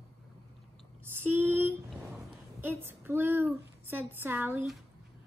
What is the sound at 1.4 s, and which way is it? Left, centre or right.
A woman's voice, centre.